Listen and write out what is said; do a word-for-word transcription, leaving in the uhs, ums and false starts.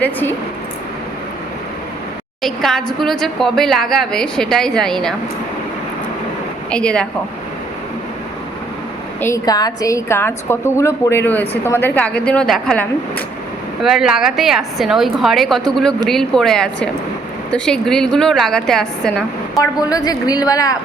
পেরেছি। এই কাজগুলো যে কবে লাগাবে সেটাই জানি না। এই যে দেখো, এই কাজ এই কাজ কতগুলো পড়ে রয়েছে, তোমাদেরকে আগের দিনও দেখালাম। এবার লাগাতেই আসছে না। ওই ঘরে কতগুলো গ্রিল পড়ে আছে, তো সেই গ্রিলগুলো লাগাতে আসছে না। পর বললো যে গ্রিলওয়ালা।